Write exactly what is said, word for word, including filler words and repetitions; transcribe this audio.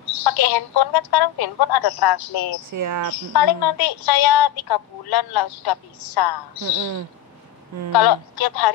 Pakai handphone kan sekarang handphone ada translate. Siap. Mm-mm. Paling nanti saya tiga bulan lah sudah bisa. Mm-mm. Hmm. Kalau tiap hari.